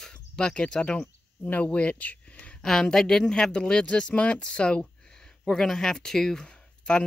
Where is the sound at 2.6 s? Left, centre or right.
Centre.